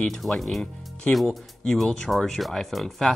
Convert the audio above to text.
to Lightning cable, you will charge your iPhone faster.